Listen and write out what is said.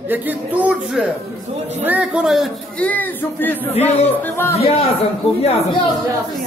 Які тут же виконають іншу пісню, Цілу в'язанку, в'язанку.